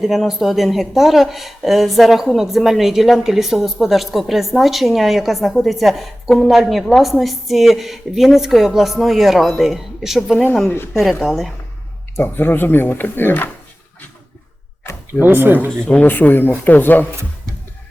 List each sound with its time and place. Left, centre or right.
0.0 s speech: centre
10.7 s speech: left
11.2 s speech: centre
12.1 s speech: left
15.2 s speech: right
15.8 s speech: left